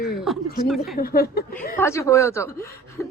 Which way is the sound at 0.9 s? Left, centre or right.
Left.